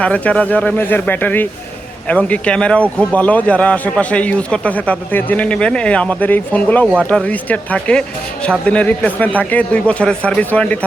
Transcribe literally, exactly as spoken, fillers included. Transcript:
সাড়ে চার হাজার এমএজের ব্যাটারি এবং কি ক্যামেরাও খুব ভালো। যারা আশেপাশে ইউজ করতেছে, তাদের থেকে জেনে নেবেন। এই আমাদের এই ফোনগুলো ওয়াটার রেজিস্ট্যান্ট থাকে, সাত দিনের রিপ্লেসমেন্ট থাকে, দুই বছরের সার্ভিস ওয়ারেন্টি।